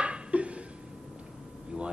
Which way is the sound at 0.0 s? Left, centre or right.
Right.